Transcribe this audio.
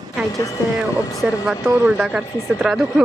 Aici este observatorul, dacă ar fi să traduc.